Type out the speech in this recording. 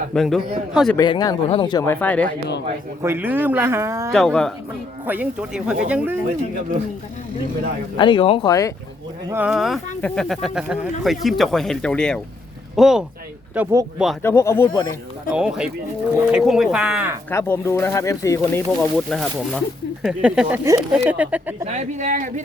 เบิ่งดูเขาสิไปเห็นงานผมเขาต้องเชื่อม Wi-Fi เด้ ข่อยลืมละฮะ เจ้าก็ ข่อยยังจดเองข่อยก็ยังลืม อันนี้ก็ของข่อย ฮะข่อยคิมเจ้าข่อยเห็นเจ้าแล้ว โอ้ เจ้าพกบ่ เจ้าพกอาวุธบ่นี่ โอ้ไข่ควงไฟฟ้า ครับผมดูนะครับ FC คนนี้พกอาวุธนะครับผมเนาะ ไหนพี่แดงพี่